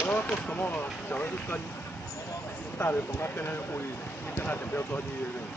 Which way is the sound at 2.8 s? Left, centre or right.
Left.